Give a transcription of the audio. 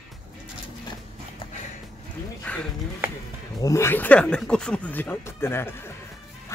耳聞ける耳聞ける。重いんだよね、コスモス自販機ってね。